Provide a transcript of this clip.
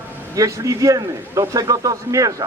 Jeśli wiemy, do czego to zmierza,